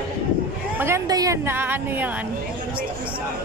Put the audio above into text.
Maganda yan na ano yung ano.